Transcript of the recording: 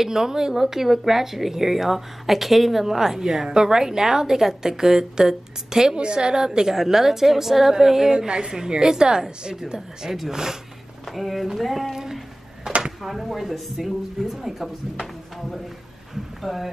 It normally low-key look ratchet in here, y'all. I can't even lie. Yeah. But right now, they got the table set up. They got another table set up in here. It look nice in here. It does. It do. It do. And then kind of where the singles be. There's only a couple singles in this hallway. But.